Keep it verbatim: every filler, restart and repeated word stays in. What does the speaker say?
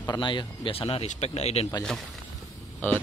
Pernah ya, biasanya respect dah Denpajar. Uh,